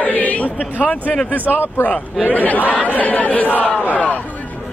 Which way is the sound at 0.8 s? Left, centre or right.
Left.